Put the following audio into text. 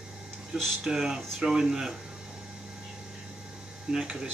Just throw in the neck of this.